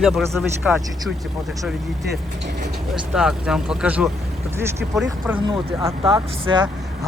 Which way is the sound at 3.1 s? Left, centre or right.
Centre.